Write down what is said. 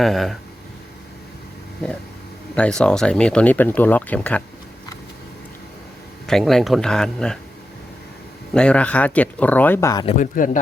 เนี่ย ได้ซองใส่มีดตัวนี้เป็นตัวล็อกเข็มขัด แข็งแรงทนทานนะ ในราคา 700 บาทเนี่ยเพื่อนๆได้